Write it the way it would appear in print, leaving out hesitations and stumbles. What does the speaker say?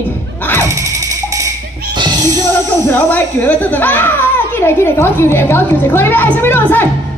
啊！你这摆拢讲出来，我欲救，欲倒转来。啊！紧来紧来，共我求者，共我求者，看你欲爱啥物拢会使。